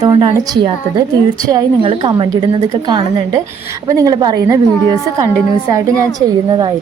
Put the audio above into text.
കൊണ്ടാണ് ചെയ്യാത്തത്. തീർച്ചയായും നിങ്ങൾ കമൻറ്റ് ഇടുന്നതൊക്കെ കാണുന്നുണ്ട്. അപ്പോൾ നിങ്ങൾ പറയുന്ന വീഡിയോസ് കണ്ടിന്യൂസ് ആയിട്ട് ഞാൻ ചെയ്യുന്നതായിരിക്കും.